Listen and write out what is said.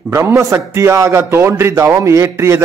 பிரம்ம சக்தியாக தோன்றி தவம் ஏற்றியதன்.